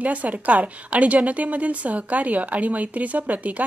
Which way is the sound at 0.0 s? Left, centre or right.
Right.